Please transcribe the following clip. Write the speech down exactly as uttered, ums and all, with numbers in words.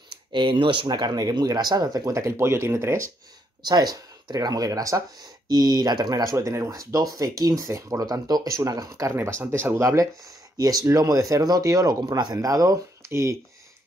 Eh, no es una carne muy grasa, date cuenta que el pollo tiene tres, ¿sabes? tres gramos de grasa, y la ternera suele tener unas doce, quince, por lo tanto es una carne bastante saludable y es lomo de cerdo, tío, lo compro en Hacendado y...